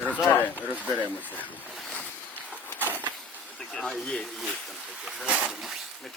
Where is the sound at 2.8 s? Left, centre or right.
Right.